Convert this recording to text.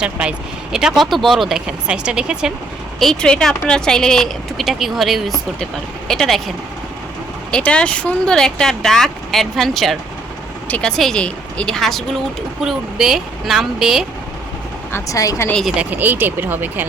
Price. এটা কত বড় দেখেন, সাইজটা দেখেছেন? এই ট্রেটা আপনারা চাইলে টুকিটাকি ঘরে ইউজ করতে পারেন। এটা দেখেন, এটা সুন্দর একটা ডাক অ্যাডভেঞ্চার, ঠিক আছে? এই যে হাঁসগুলো উপরে উঠবে, নামবে। আচ্ছা, এখানে এই যে দেখেন এই টাইপের হবে খেলনা।